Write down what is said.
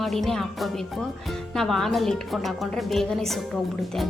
ಮಾಡಿನೇ ಹಾಕ್ಕೋಬೇಕು. ನಾವು ಆನಲ್ಲಿ ಇಟ್ಕೊಂಡು ಹಾಕ್ಕೊಂಡ್ರೆ ಬೇಗನೆ ಸುಟ್ಟೋಗ್ಬಿಡುತ್ತೆ.